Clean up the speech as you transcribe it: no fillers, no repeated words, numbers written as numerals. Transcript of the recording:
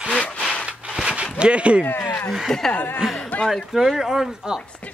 Game. All right, throw your arms up.